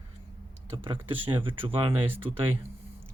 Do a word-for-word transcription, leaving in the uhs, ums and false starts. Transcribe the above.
To praktycznie wyczuwalne jest tutaj.